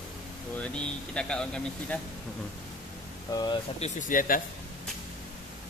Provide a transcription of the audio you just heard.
So ni kita akan onkan mesin lah. Satu switch di atas.